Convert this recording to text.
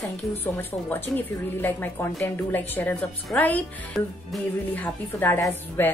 Thank you so much for watching. If you really like my content, do like, share and subscribe. I'll be really happy for that as well.